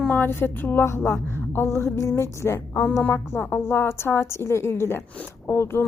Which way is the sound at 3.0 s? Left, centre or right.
Left.